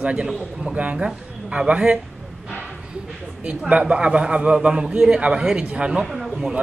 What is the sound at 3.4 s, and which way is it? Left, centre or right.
Speech, right.